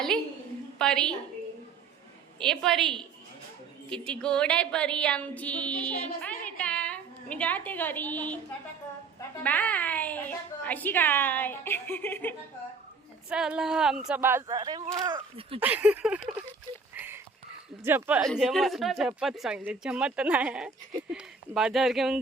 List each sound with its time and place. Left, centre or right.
0.8 s speech: centre
2.4 s speech: centre
6.2 s a sound: centre
9.4 s a woman's voice: centre
13.3 s speech: centre; by 15.6 s right
15.6 s speech: centre
16.9 s a sound: centre
17.8 s speech: centre